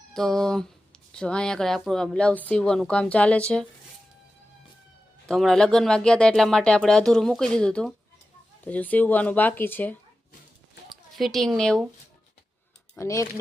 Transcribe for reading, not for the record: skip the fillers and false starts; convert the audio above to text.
તો જો અહીંયા આગળ આપણું આ બ્લાઉઝ સીવવાનું કામ ચાલે છે. તો હમણાં લગ્નમાં ગયા હતા એટલા માટે આપણે અધૂરું મૂકી દીધું હતું, તો જો સીવવાનું બાકી છે, ફિટિંગ ને એવું. અને એક.